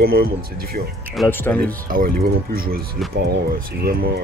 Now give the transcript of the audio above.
Vraiment un monde, c'est différent. Là, tu t'amuses. Ah ouais, elle est vraiment plus joueuse. Les parents, ouais, c'est vraiment.